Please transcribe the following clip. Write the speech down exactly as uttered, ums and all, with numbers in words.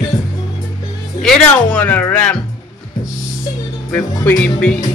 You don't wanna ramp with Queen Bee.